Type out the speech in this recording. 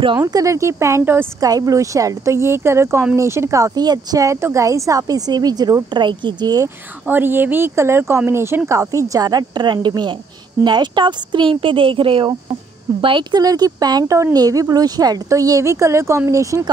Brown colour की pant और sky blue shirt, तो ये कलर कॉम्बिनेशन काफ़ी अच्छा है। तो गाइस आप इसे भी ज़रूर ट्राई कीजिए और ये भी कलर कॉम्बिनेशन काफ़ी ज़्यादा ट्रेंड में है। नेक्स्ट आप स्क्रीन पे देख रहे हो वाइट कलर की पैंट और navy blue shirt, तो ये भी कलर कॉम्बिनेशन।